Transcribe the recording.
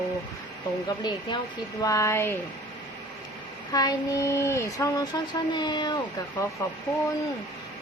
ตรงกับเลขที่เราคิดไว้ ท้ายนี้ช่องน้องช่อน Channel ก็ขอขอบคุณ